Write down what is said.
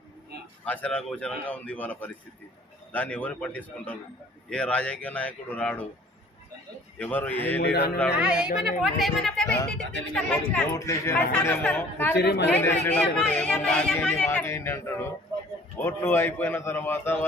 ఆచరాగోచరంగా ఉంది వాళ్ళ పరిస్థితి. దాన్ని ఎవరు పట్టించుకుంటారు? ఏ రాజకీయ నాయకుడు రాడు, ఎవరు ఏ లీడర్ రాడు. ఓట్లు వేసేటప్పుడేమో మాకేంటి మాకేంటి అంటాడు. ఓట్లు అయిపోయిన తర్వాత.